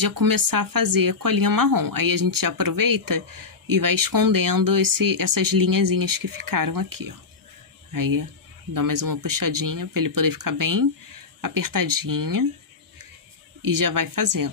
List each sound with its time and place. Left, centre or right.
0.0 s speech: right
13.6 s speech: right